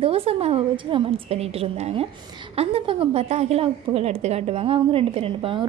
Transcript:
தோசை மாவை வச்சு ரொமான்ஸ் பண்ணிகிட்டு இருந்தாங்க. அந்த பக்கம் பார்த்தா அகிலா புகழ் எடுத்து காட்டுவாங்க. அவங்க ரெண்டு பேரும் ரெண்டு.